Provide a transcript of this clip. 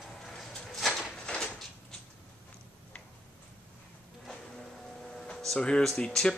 So here's the tip